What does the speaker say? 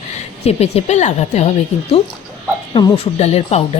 চেপে চেপে লাগাতে হবে কিন্তু মুসুর ডালের পাউডার।